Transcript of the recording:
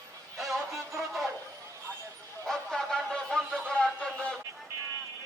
এই অতি দ্রুত হত্যাকাণ্ড বন্ধ করার জন্য।